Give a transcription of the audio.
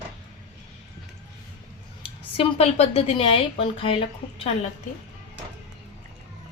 Simple पद्धतीने आहे, पण खायला खूप छान लागते.